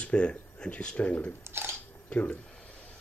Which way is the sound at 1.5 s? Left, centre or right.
Right.